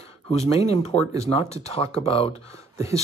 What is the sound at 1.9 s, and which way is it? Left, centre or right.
Speech, centre.